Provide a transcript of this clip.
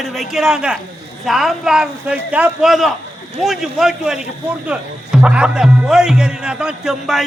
வைக்கிறாங்க. சாம்பார் சொல்லிட்டா போதும், மூஞ்சி மோட்டு வலிக்கு பூர்ந்து. அந்த கோழிக்கறினா தான் செம்பா.